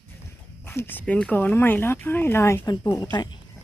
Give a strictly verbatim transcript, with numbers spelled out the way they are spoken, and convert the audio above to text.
สิเป็นกอหน่อไม้หลายหลายเพิ่นปลูกไว้